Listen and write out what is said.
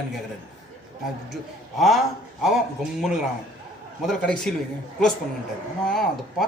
கேட்குறாரு. நான் அவன் கம்முனுக்குறான். முதல்ல கடைக்கு சீல் வைங்க, க்ளோஸ் பண்ணுங்கன்ட்டார். ஆனால் அதை.